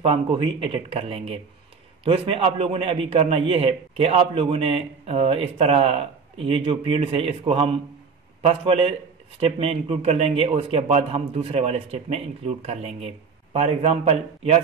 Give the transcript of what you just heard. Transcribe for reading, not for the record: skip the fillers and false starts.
Form को ही edit कर लेंगे। तो इसमें आप लोगों ने अभी करना ये है कि आप लोगों ने इस तरह ये जो फील्ड्स है इसको हम फर्स्ट वाले स्टेप में इंक्लूड कर लेंगे और उसके बाद हम दूसरे वाले स्टेप में इंक्लूड कर लेंगे। फॉर एग्जांपल यहाँ।